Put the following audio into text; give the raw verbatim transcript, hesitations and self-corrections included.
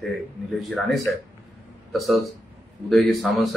ते निलेशजी राणे साहेब, तसंच उदयजी सामंत.